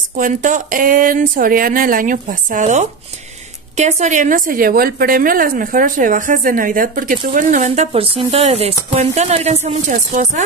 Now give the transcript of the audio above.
Descuento en Soriana el año pasado, que Soriana se llevó el premio a las mejores rebajas de Navidad porque tuvo el 90% de descuento. No alcancé muchas cosas.